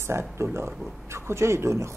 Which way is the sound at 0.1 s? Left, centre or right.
Right.